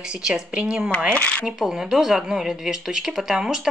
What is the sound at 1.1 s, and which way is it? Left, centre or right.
Speech, left.